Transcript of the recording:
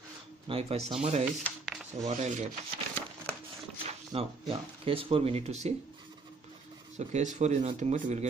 Now if I summarize, so what I'll get now, yeah, case 4 we need to see. So case 4 is nothing but we'll get.